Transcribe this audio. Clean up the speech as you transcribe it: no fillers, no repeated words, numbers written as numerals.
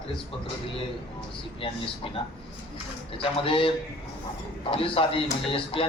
रात्रीच पत्र दिले CP आणि SPना. त्याच्यामध्ये पोलीस आधी म्हणजे SP.